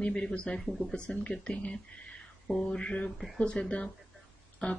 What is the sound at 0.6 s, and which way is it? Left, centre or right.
Mantra, centre.